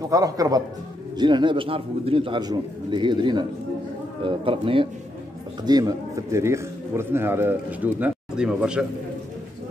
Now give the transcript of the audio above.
تلقى روحك ربط. جينا هنا باش نعرفوا بدرينة العرجون اللي هي درينة قرقنية قديمة في التاريخ، ورثناها على جدودنا، قديمة برشا.